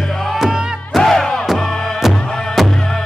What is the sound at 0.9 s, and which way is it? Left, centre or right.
Music, centre.